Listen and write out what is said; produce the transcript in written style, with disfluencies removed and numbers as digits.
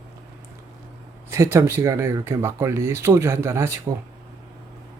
새참 시간에 이렇게 막걸리 소주 한잔 하시고.